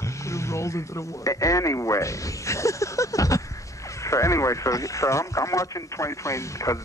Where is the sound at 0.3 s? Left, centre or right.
Left.